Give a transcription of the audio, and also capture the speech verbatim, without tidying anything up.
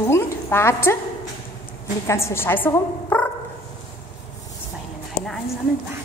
Jugend, warte. Hier liegt ganz viel Scheiße rum. Mal hier Leine einsammeln. Warte.